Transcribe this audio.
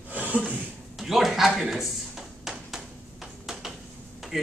Your happiness.